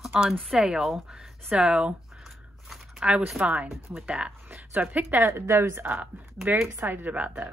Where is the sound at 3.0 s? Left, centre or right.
Right.